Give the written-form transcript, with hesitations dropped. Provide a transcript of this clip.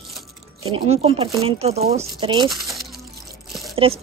Tiene un compartimento, dos, tres, tres.